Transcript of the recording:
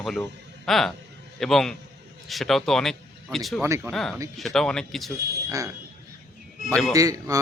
হলো, হ্যাঁ, এবং সেটাও তো অনেক কিছু, অনেক, অনেক, অনেক কিছু। সেটাও অনেক কিছু। হ্যাঁ, বাড়িতে।